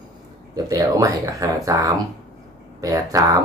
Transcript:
จะแตกออกมาให้กับ53 83